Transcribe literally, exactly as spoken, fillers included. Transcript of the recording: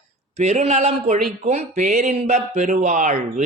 பெருநலம் கொழிக்கும் பேரின்பப் பெருவாழ்வு.